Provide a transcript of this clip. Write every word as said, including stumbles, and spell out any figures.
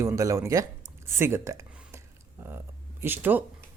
ಜೀವನದಲ್ಲಿ ಅವನಿಗೆ ಸಿಗುತ್ತೆ. ಆ, ಇಷ್ಟು.